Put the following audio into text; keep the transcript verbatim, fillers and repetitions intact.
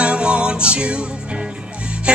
I want you.